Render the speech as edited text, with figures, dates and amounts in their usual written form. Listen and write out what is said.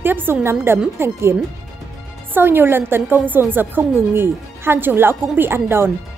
Tiếp dùng nắm đấm, thanh kiếm. Sau nhiều lần tấn công dồn dập không ngừng nghỉ, Hàn trưởng lão cũng bị ăn đòn.